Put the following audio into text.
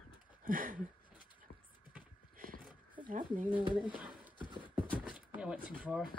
What's happening over there? Yeah, I went too far.